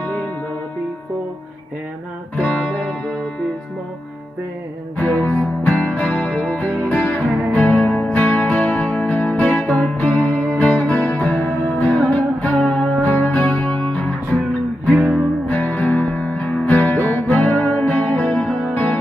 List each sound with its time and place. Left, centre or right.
0.0 s music: left
2.3 s music: centre
4.9 s music: left
9.9 s music: left; by 12.9 s centre
13.1 s music: left
14.9 s music: centre
15.4 s music: left